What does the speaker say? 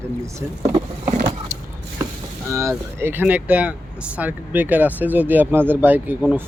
নিচে। আর এখানে একটা সার্কিট ব্রেকার আছে, যদি আপনাদের বাইকে কোনো